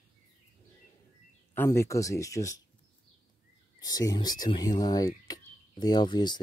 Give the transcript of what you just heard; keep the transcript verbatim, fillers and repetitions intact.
And because it just seems to me like the obvious